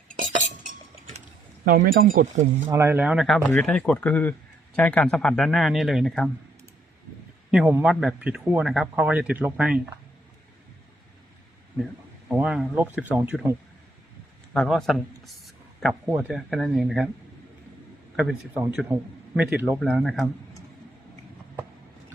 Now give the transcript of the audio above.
เราไม่ต้องกดปุ่มอะไรแล้วนะครับ หรือถ้าให้กดก็คือใช้การสัมผัสด้านหน้านี่เลยนะครับ นี่ผมวัดแบบผิดขั้วนะครับเขาก็จะติดลบให้ เนี่ยบอกว่าลบ12.6เราก็สลับกลับขั้วแค่นั้นเองนะครับ ก็เป็น 12.6 ไม่ติดลบแล้วนะครับ